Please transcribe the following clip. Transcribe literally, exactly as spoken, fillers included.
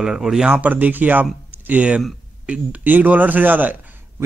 और यहाँ पर देखिए आप ये एक डॉलर से ज़्यादा।